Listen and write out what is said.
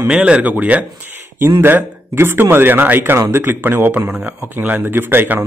மேலே இருக்கக்கூடிய இந்த கிஃப்ட் மாதிரியான ஐக்கானை வந்து கிளிக் பண்ணி ஓப்பன் பண்ணுங்க. ஓகேங்களா? இந்த கிஃப்ட் ஐக்கானை.